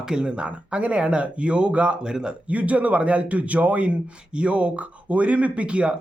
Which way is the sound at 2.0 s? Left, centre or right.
Right.